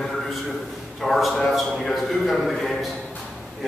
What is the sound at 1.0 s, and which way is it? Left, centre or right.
A man's voice, centre.